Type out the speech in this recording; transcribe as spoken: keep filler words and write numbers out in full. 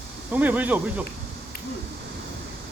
동민이 물 줘, 물 줘.